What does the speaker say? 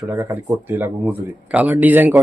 টাকা খালি করতেই লাগবে মজুরি। Colour design.